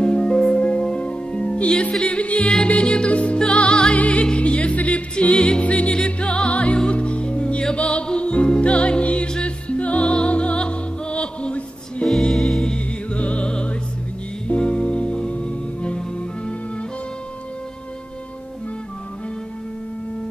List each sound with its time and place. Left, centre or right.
0.0 s music: left
12.2 s music: centre
12.6 s music: left